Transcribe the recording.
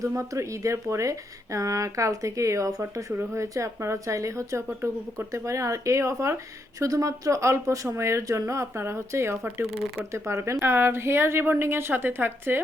শুধুমাত্র ঈদের পরে কাল থেকে এই অফারটা শুরু হয়েছে। আপনারা চাইলে হচ্ছে অফারটা উপভোগ করতে পারেন। আর এই অফার শুধুমাত্র অল্প সময়ের জন্য আপনারা হচ্ছে এই অফারটি উপভোগ করতে পারবেন। আর হেয়ার রিবন্ডিং এর সাথে থাকছে।